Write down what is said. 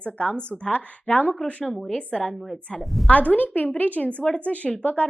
काम सुद्धा रामकृष्ण मोरे सरांमुळेच झालं. आधुनिक पिंपरी चिंचवडचे शिल्पकार.